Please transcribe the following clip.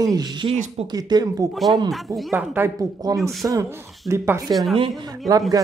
Jis pou kite m pou kò m, pou batay pou kò m san li pa fè anyen, l ap gade.